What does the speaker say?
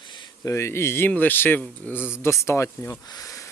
І їм лишив достатньо.